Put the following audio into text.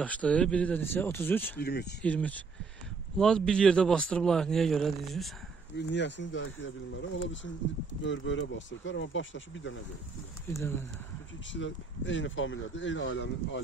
Yaşlı, biri də neçə? 33, 23. 23. Bunlar bir yerdə bastırıblar, niyə görə deyirsiniz? Niyəsini dəqiq deyə bilmərəm. Ola bilsin böyür-böyrə bastırıblar, amma baş daşı bir dənə qoyublar. Bir dənə. Çünki ikisi də eyni familiyadır, eyni ailənin.